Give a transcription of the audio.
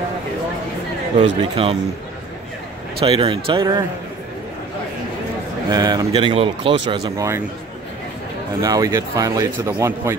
Those become tighter and tighter. And I'm getting a little closer as I'm going. And now we get finally to the 1.2.